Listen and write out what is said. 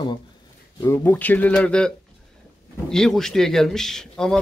Ama bu kirlilerde iyi kuş diye gelmiş ama.